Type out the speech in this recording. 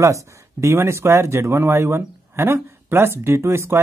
Plus d1 square z1 y1, है ना, plus d2 square।